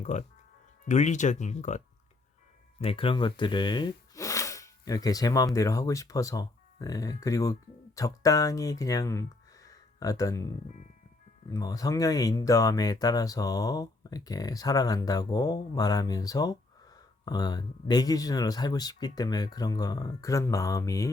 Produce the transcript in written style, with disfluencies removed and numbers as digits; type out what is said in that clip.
것, 윤리적인 것, 네, 그런 것들을 이렇게 제 마음대로 하고 싶어서, 네, 그리고 적당히 그냥 어떤 뭐 성령의 인도함에 따라서 이렇게 살아간다고 말하면서 내 기준으로 살고 싶기 때문에 그런 마음이.